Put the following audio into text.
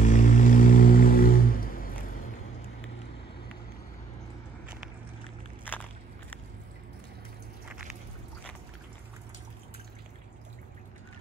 (no speech)